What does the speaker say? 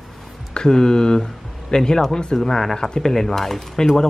คือเลนส์ที่เราเพิ่งซื้อมานะครับ ที่เป็นเลนส์วายไม่รู้ว่า